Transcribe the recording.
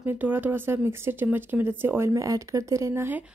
आपने थोड़ा थोड़ा सा मिक्सचर चम्मच की मदद से ऑयल में ऐड करते रहना है।